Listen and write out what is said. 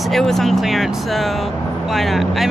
It was on clearance, so why not?